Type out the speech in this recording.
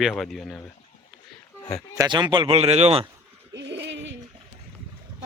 બેહવા દો ને હવે. હા, ત્યાં ચંપલ ભલ રેજો માં.